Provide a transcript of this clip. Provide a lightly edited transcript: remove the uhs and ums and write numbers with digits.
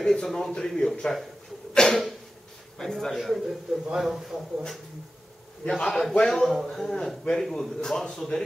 It's a non-trivial check, actually. I'm not sure that the Weyl coupling. Yeah, well, very good. So there